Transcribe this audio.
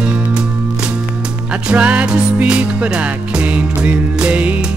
I try to speak, but I can't relate.